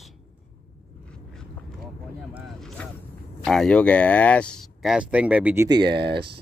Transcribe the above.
Pokoknya mantap. Ayo guys, casting baby GT guys.